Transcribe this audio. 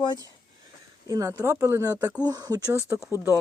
І натрапили на таку участок худоби.